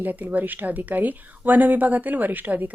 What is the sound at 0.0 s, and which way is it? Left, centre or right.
Speech, right.